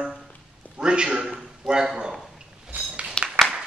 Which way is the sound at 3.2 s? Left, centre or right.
Left.